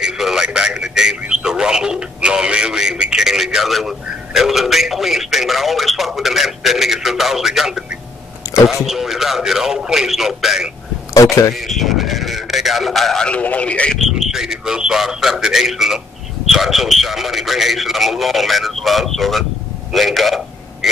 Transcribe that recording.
Shadeville. Like back in the days, we used to rumble. You know what I mean? We came together. It was a big Queens thing, but I always fuck with them Hempstead niggas since I was a younger nigga. Okay. I was always out there. The whole Queens know Bang. Okay. You know what I mean? So at the end of the day, I knew homie Ace from Shadyville, so I accepted Ace and them. So I told Shy Money, bring Ace and them along, man. It's love, so let's link up.